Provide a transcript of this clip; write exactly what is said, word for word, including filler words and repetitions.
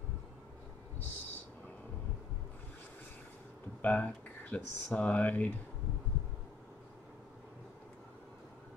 So the back, the side.